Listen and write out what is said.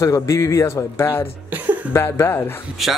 It's called BBB, that's why. Bad, bad, bad. Shout